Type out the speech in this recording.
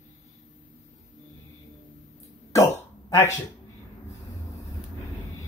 Go. Action.